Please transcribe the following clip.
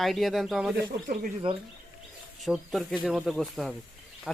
Idea দেন তো আমাদের। 70 KG ধরেন। 70 কেজির মতো গোস্ত হবে।